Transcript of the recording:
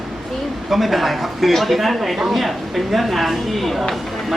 ก็ไม่เป็นไรครับคือ เพราะฉะนั้นไอ้ตรงเนี้ยเป็นเนื้องานที่มัน